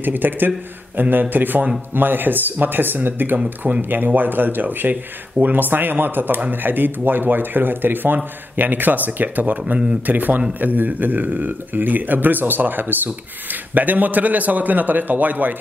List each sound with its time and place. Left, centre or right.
0.0 s a man's voice: right